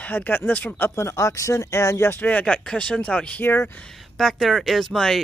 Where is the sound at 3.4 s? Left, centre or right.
Left.